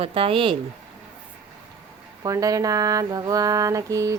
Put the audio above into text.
होता येईल. पंढरीनाथ भगवान की.